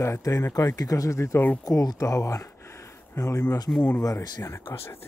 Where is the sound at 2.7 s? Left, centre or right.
Left.